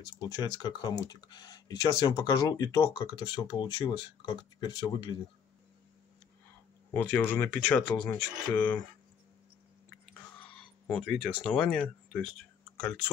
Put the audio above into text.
Получается как хомутик. И сейчас я вам покажу итог, как это все получилось, как теперь все выглядит. Вот я уже напечатал, значит, вот видите, основание, то есть кольцо.